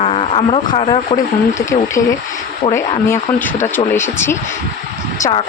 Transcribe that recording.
আমরাও খাওয়া দাওয়া করে ঘুম থেকে উঠে পড়ে আমি এখন সোজা চলে এসেছি চা।